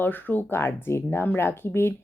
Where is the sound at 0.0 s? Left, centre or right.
Left.